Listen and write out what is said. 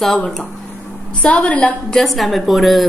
Server தான். Server இல்லாமல் just நம்ம இப்போ ஒரு